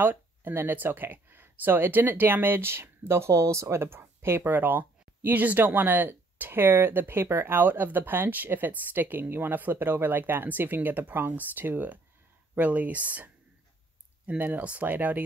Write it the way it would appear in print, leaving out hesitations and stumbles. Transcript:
And then it's okay. So it didn't damage the holes or the paper at all. You just don't want to tear the paper out of the punch if it's sticking. You want to flip it over like that and see if you can get the prongs to release. And then it'll slide out easily.